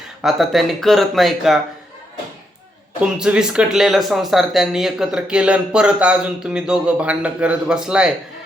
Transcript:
आता त्यांनी करत नाही का? तुमचं विस्कटलेलं संसार त्यांनी एकत्र केलं आणि परत अजून तुम्ही दोघं भांडणं करत बसलाय.